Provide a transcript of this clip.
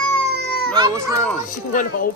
No, what's wrong? She want to open.